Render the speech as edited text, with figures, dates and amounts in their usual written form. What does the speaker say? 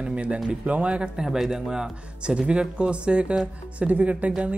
මේ දැන් ඩිප්ලෝමා එකක් නේ. හැබැයි දැන් ඔයා සර්ටිෆිකේට් කෝස් එක සර්ටිෆිකේට් එක ගන්න.